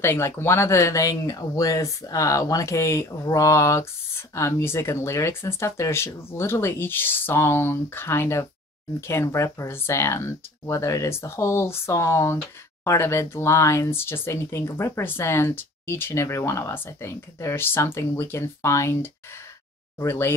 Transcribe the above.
Thing, like one other thing with 1OK Rock's music and lyrics and stuff, there's literally each song kind of can represent, whether it is the whole song, part of it, lines, just anything, represent each and every one of us. I think there's something we can find.